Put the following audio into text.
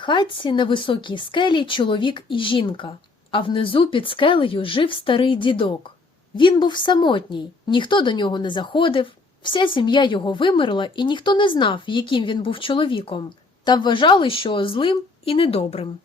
Хатці на високій скелі чоловік і жінка, а внизу під скелею жив старий дідок. Він був самотній, ніхто до нього не заходив, вся сім'я його вимерла і ніхто не знав, яким він був чоловіком, та вважали, що злим і недобрим.